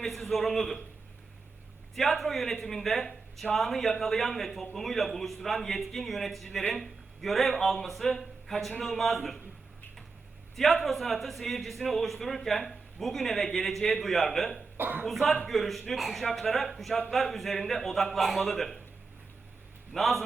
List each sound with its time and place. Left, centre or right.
0.0 s a man's voice: centre
2.0 s a man's voice: centre
10.5 s a man's voice: centre
14.8 s speech: right
15.0 s a man's voice: centre
19.9 s a man's voice: centre